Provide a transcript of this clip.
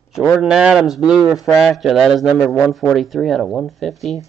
Jordan Adams, blue refractor. That is numbered 143 out of 150.